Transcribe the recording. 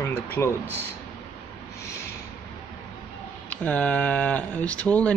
From the clothes. I was told I